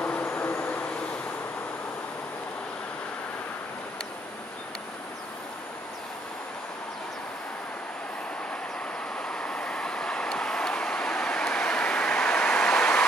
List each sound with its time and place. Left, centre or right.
0.0 s vehicle: left
9.3 s vehicle: centre